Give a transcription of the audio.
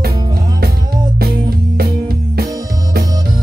Para ti.